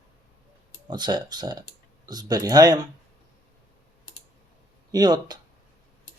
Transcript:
Оце все зберігаємо. І от.